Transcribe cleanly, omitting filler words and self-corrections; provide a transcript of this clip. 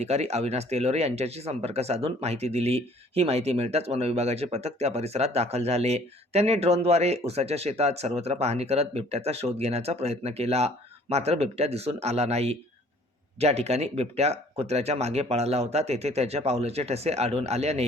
अधिकारी अविनाश तेलोरे यांच्याशी संपर्क साधून माहिती दिली. ही माहिती मिळताच वनविभागाचे पथक त्या परिसरात दाखल झाले. त्यांनी ड्रोनद्वारे उसाच्या शेतात सर्वत्र पाहणी करत बिबट्याचा शोध घेण्याचा प्रयत्न केला, मात्र बिबट्या दिसून आला नाही. ज्या ठिकाणी बिबट्या कुत्र्याच्या मागे पळाला होता तेथे त्याच्या पावलाचे ठसे आढळून आल्याने.